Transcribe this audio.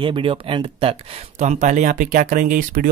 Video and तक। तो हम पहले यहाँ पे क्या करेंगे, इस वीडियो।